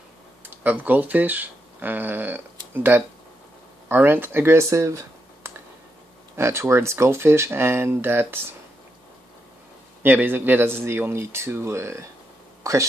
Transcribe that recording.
of goldfish that aren't aggressive towards goldfish, and that, yeah, basically that's the only two questions.